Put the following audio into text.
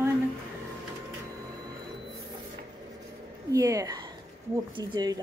Yeah, whoop-de-doo.